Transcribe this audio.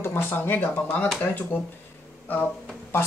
Untuk masangnya gampang banget, kalian cukup.